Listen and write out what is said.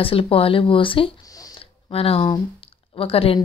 అసలు పాలు పోసి మనం ఒక 2